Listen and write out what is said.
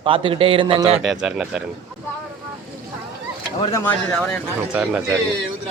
பார்த்துக்கிட்டே இருந்தேங்க. சரிண்ணா சரிண்ணா. அவர் தான் மாஸ்டர், அவரே. சரிண்ணா சரிண்ணா.